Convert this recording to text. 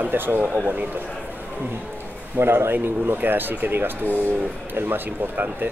O bonitos. Bueno, no hay ninguno que así que digas tú el más importante.